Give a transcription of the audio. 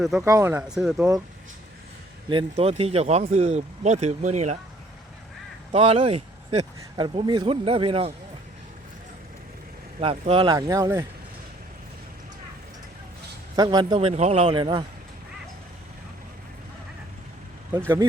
อตัวเก่าล่ะซื้อตัว เล่นตัวที่เจ้าของซื้อบ่ถือมื้อนี้ล่ะ ต่อเลย อันผมมีทุนเด้อพี่น้อง หลากตัวหลากเงาเลย สักวันต้องเป็นของเราเลยเนาะ เพิ่นก็มี